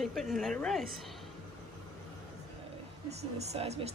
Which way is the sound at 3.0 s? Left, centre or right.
Right.